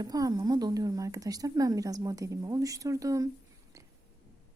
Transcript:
Parmağıma doluyorum arkadaşlar. Ben biraz modelimi oluşturdum.